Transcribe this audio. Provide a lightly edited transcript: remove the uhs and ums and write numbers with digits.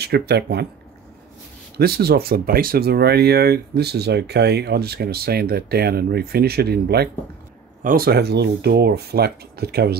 Strip that one. This is off the base of the radio. This is okay. I'm just going to sand that down and refinish it in black. I also have the little door flap that covers